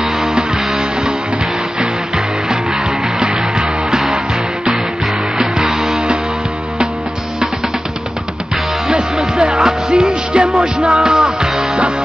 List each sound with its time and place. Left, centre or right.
0.0 s music: centre
5.7 s music: centre
9.4 s music: centre